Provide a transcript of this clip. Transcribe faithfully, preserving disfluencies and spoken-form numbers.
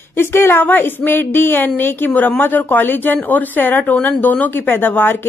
इसके अलावा इसमें D N A की मुरम्मत और कोलेजन और सेरोटोनिन दोनों की पैदावार के।